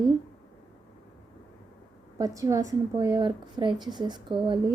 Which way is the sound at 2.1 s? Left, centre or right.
Centre.